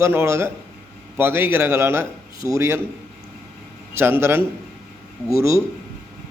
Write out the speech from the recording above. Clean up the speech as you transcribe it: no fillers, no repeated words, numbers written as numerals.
சிவனோட பகை கிரகங்களான சூரியன், சந்திரன், குரு.